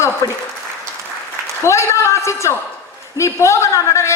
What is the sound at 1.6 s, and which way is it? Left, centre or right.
A woman's voice, left.